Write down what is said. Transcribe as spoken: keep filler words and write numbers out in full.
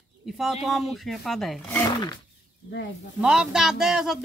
E faltou uma murchinha pra dez. É nove da Deusa.